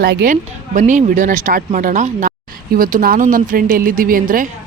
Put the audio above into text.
Again ಬನ್ನಿ, ವಿಡಿಯೋನ start ಮಾಡೋಣ. ಇವತ್ತು ನಾನು ನನ್ನ ಫ್ರೆಂಡ್ ಎಲ್ಲಿದ್ದೀವಿ ಅಂದರೆ.